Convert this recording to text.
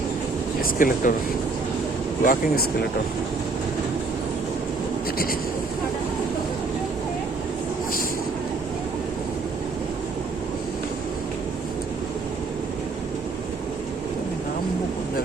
Escalator, walking escalator. আমি নামবো কোন জায়গায়?